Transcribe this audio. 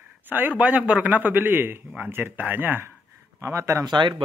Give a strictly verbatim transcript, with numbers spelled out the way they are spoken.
Sayur banyak baru kenapa beli? Gimana ceritanya? Mama tanam sayur.